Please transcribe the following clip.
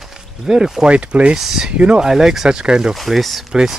Very quiet place. You know, I like such kind of place.